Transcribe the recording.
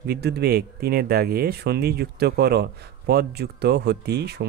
বিদ্যুৎ বেগ। তিনের দাগে সন্ধিযুক্ত কর, পদযুক্ত হতি।